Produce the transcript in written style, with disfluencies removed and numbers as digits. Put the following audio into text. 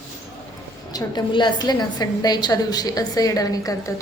छोटे मुलं असले ना, संडेच्या दिवशी असं येडवणी करतात.